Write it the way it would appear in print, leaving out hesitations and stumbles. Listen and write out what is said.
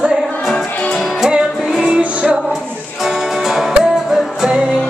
Can't be sure of everything.